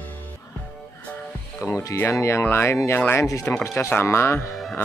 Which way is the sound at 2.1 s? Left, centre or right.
Left.